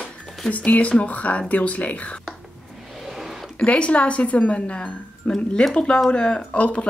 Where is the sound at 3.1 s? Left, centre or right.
Centre.